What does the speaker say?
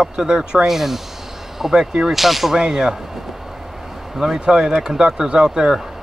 Up to their train and go back to Erie, Pennsylvania. And let me tell you, that conductor's out there.